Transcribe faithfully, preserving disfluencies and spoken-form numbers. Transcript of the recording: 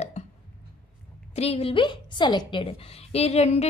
Three will be selected. ఈ రెండు.